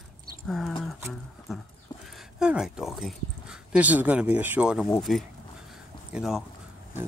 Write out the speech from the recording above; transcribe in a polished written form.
All right, doggy. This is going to be a shorter movie. You know.